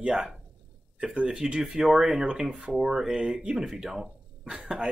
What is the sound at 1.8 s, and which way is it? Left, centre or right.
Speech, centre.